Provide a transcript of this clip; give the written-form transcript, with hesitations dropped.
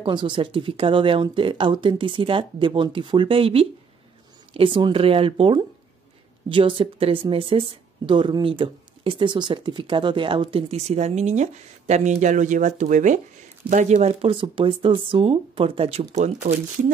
Con su certificado de autenticidad de Bountiful Baby. Es un Real Born Joseph 3 meses dormido. Este es su certificado de autenticidad, mi niña. También ya lo lleva tu bebé. Va a llevar, por supuesto, su portachupón original.